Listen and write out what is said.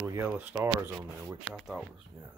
Little yellow stars on there, which I thought was, yeah,